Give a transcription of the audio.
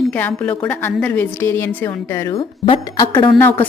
క్యాంపులో కూడా అందరు వెజిటేరియన్సే ఉంటారు. బట్ అక్కడ ఉన్న ఒక